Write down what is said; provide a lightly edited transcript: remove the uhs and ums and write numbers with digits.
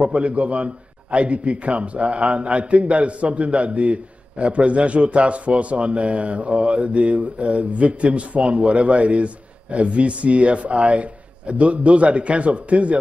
Properly govern IDP camps. And I think that is something that the Presidential Task Force on the Victims Fund, whatever it is, VCFI, those are the kinds of things they are